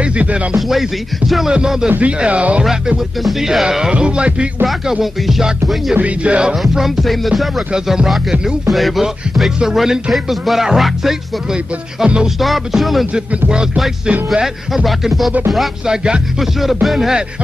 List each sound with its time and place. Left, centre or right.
0.0 s music: centre
0.6 s music: centre
2.6 s music: centre
5.9 s music: centre
6.6 s music: centre